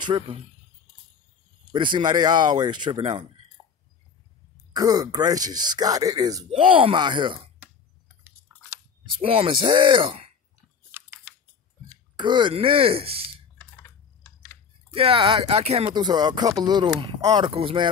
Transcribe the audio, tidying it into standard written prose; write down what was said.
Tripping. But it seems like they always tripping on it. Good gracious, Scott, it is warm out here. It's warm as hell. Goodness. Yeah, I came up with a couple little articles, man.